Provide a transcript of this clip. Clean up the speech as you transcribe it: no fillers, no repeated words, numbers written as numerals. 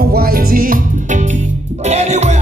Whitey. Anyway.